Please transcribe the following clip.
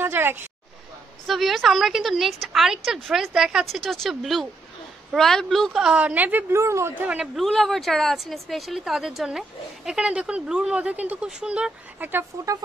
3100। So viewers, আমরা কিন্তু next আরেকটা ড্রেস দেখাচ্ছি, এটা হচ্ছে blue, royal blue, navy ব্লুর মধ্যে, মানে ব্লু লাভার যারা আছেন স্পেশালি তাদের জন্য। এখানে দেখুন ব্লুর মধ্যে কিন্তু খুব সুন্দর একটা ফোটা।